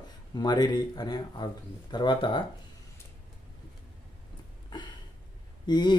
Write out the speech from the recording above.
మరిరి అనే ఆగుతుంది. తర్వాత ఈ